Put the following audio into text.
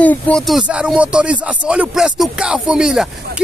1.0 motorização. Olha o preço do carro, família.